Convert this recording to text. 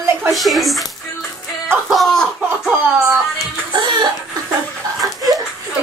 Lick my shoes. Oh.